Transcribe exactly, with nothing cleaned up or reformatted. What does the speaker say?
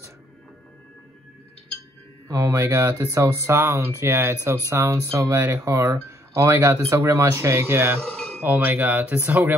Oh my god, it's so sound, yeah, it's so sound so very hard. Oh my god, it's so Grimace Shake, yeah. Oh my god, it's so Grimace.